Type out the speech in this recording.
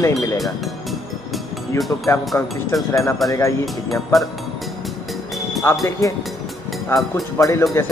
नहीं मिलेगा। यूट्यूब पे आपको कंसिस्टेंस रहना पड़ेगा, ये चीज़ें। पर आप देखिए कुछ बड़े लोग जैसे।